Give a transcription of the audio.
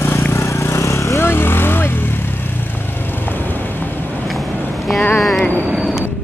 Yun, yung pool. Yan.